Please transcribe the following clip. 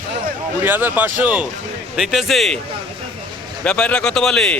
20,500 দিতেছে। ব্যাপারীরা কত বলে?